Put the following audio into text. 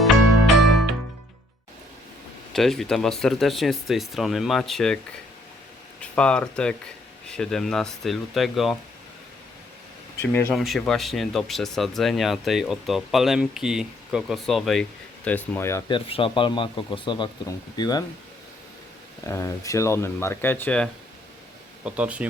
Cześć, witam Was serdecznie, z tej strony Maciek. Czwartek, 17 lutego. Przymierzam się właśnie do przesadzenia tej oto palemki kokosowej. To jest moja pierwsza palma kokosowa, którą kupiłem w zielonym markecie. Potocznie